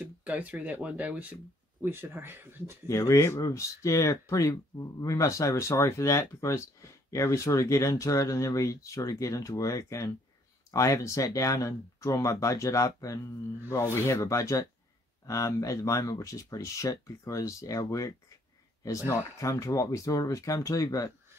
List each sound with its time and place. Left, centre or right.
0.0 s speech: centre
1.8 s speech: right
2.9 s speech: left